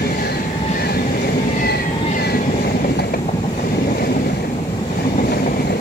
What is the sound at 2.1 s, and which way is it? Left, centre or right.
Vehicle, left.